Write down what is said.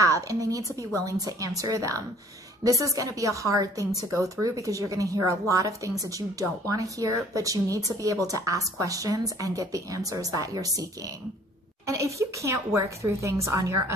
And they need to be willing to answer them. This is going to be a hard thing to go through because you're going to hear a lot of things that you don't want to hear, but you need to be able to ask questions and get the answers that you're seeking. And if you can't work through things on your